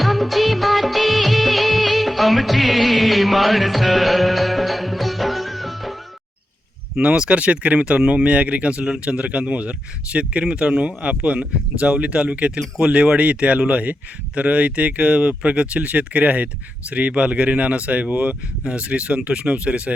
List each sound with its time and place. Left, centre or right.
0.0 s music of bollywood: centre
6.9 s speech: centre